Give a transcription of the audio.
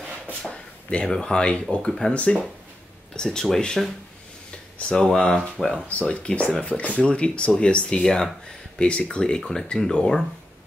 They have a high occupancy situation. So, well, so it gives them a flexibility. So here's the basically a connecting door.